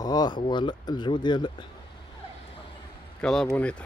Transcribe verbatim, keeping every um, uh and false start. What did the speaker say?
ها هو الجو ديال كالابونيتا.